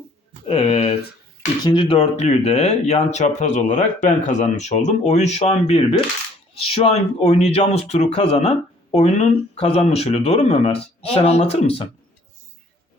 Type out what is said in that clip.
Evet. İkinci dörtlüyü de yan çapraz olarak ben kazanmış oldum. Oyun şu an 1-1. Şu an oynayacağımız turu kazanan oyunun kazanmış oluyor. Doğru mu Ömer? Sen Evet. anlatır mısın?